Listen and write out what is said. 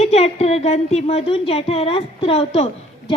जठरग्रंथीमधून जठररस स्रवतो.